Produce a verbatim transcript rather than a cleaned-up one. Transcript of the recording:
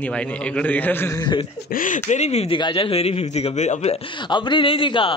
नहीं भाई नहीं, एक मिनट दिखा, मेरी बीप दिखा, चल मेरी बीप दिखा, अपनी अपनी नहीं दिखा।